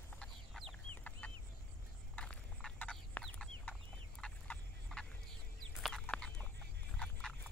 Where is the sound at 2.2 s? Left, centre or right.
Centre.